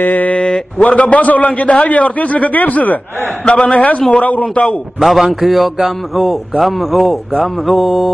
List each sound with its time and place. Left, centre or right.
0.0 s speech: left
0.8 s a man's voice: left
3.4 s a man's voice: left
4.6 s a man's voice: centre